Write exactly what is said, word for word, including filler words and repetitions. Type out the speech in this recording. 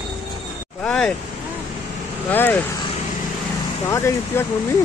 Bye bye. कहाँ गई नित्या की मम्मी?